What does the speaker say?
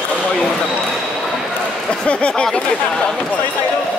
咁可以得喎。咁你點講都細細都。